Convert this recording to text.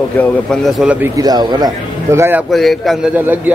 Okay okay, 15-16 बिक ही रहा होगा ना। तो गाइस आपको रेट का अंदाजा लग गया।